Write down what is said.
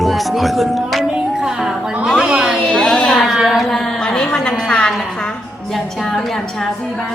North Island. Morning ค่ะ วันนี้วัน วันนี้วันอังคารนะคะ ยามเช้ายามเช้าที่บ้าน.